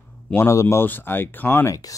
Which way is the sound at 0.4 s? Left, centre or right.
Left.